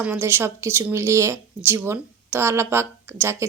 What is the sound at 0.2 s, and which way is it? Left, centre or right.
A woman's voice, right.